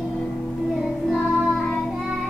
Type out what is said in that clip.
'Cause life.